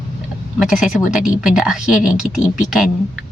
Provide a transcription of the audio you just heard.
Macam saya sebut tadi, benda akhir yang kita impikan.